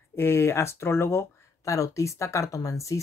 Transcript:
Astrólogo, tarotista, cartomancista.